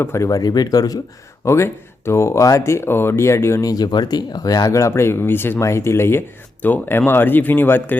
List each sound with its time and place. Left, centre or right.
0.0 s speech: left
1.5 s speech: left
3.7 s speech: left